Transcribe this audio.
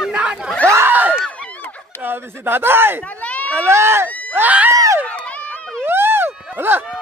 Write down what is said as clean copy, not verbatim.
Ay! Sabi si tatay! Dali! Ay! Woo! Ala!